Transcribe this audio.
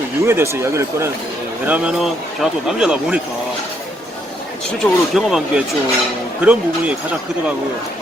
유흥에 대해서 이야기를 꺼냈는데, 왜냐면은 제가 또 남자다 보니까 직접적으로 경험한 게 좀 그런 부분이 가장 크더라고요.